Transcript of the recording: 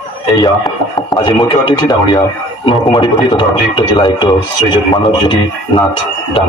এয়া আজি মুখ্য অতিথি ডাঙৰীয়া মহকুমাধিপতি তথা অতিৰিক্ত জিলা আয়ুক্ত শ্ৰীযুত মানৱজ্যোতি নাথ।